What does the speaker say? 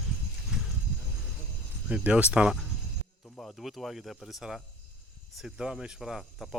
ಈ ದೇವಸ್ಥಾನ ತುಂಬ ಅದ್ಭುತವಾಗಿದೆ ಪರಿಸರ. ಸಿದ್ದರಾಮೇಶ್ವರ.